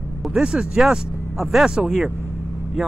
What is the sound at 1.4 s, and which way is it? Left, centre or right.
Speech, centre.